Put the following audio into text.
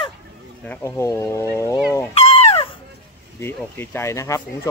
นะโอ้โห ดีอกดีใจนะครับคุณผู้ชม